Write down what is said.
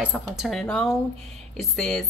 So if I turn it on, it says